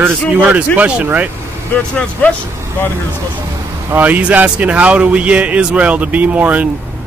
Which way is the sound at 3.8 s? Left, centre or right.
Right.